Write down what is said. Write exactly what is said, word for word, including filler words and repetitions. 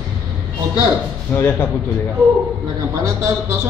Oscar. No, ya está a punto de llegar. La campana está, está sonando.